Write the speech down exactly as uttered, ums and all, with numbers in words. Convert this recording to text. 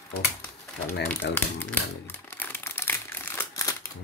Oh, kok nempel temenan lagi.